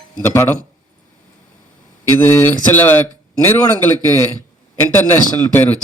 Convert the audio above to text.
இந்த படம் இது சில நிறுவனங்களுக்கு இன்டர்நேஷ்னல் பேர் வச்சு.